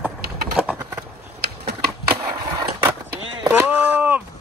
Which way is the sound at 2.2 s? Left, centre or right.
Centre.